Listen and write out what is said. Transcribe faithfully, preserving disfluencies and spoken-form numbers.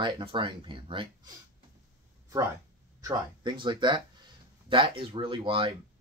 It in a frying pan, right? Fry, try, things like that. That is really why.